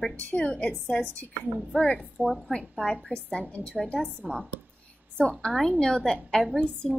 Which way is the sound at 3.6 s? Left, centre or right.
Right.